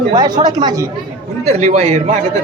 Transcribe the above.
Wire सोडा की माझी. कोणी धरली वायर मागे?